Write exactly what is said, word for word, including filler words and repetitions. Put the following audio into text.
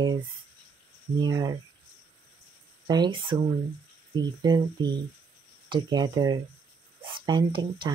Is near. Very soon we will be together, spending time.